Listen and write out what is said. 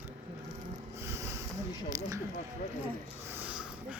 İnşallah şu harçlar erimez.